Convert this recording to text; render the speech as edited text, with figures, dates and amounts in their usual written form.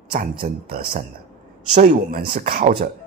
战争得胜了。所以我们是靠着。